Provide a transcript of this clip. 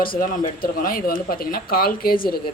அரிசி தான் நம்ம எடுத்துருக்கணும். இது வந்து பார்த்திங்கன்னா 1/4 கேஜி இருக்குது.